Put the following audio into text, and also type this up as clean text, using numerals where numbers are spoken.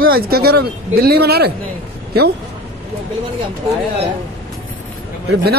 क्या कह रहे हो, बिल नहीं बना रहे? क्यों? बिल बन के हमको नहीं आया। बिना।